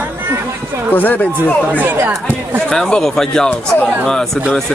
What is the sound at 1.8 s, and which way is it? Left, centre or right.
Speech, right.